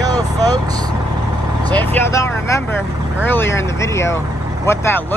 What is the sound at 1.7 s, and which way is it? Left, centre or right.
Speech, centre.